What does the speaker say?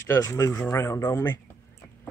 Does move around on me.